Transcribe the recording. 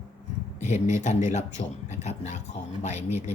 เห็นในท่านได้รับชมนะครับนะของใบมีดเล่ม